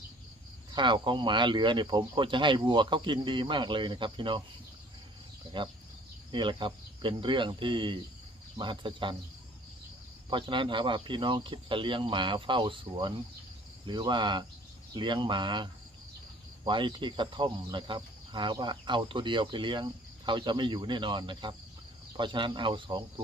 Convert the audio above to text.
ข้าวของหมาเหลือเนี่ยผมก็จะให้วัวเขากินดีมากเลยนะครับ พี่น้อง นะครับ นี่แหละครับเป็นเรื่องที่ มหัศจรรย์ เพราะฉะนั้นหากว่าพี่น้องคิดจะเลี้ยงหมาเฝ้าสวน หรือว่าเลี้ยงหมา ไว้ที่กระท่อมนะครับ หาว่าเอาตัวเดียวไปเลี้ยงเขาจะไม่อยู่แน่นอนนะครับ เพราะฉะนั้นเอาสองตัว